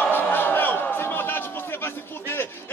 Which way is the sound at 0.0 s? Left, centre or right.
Left.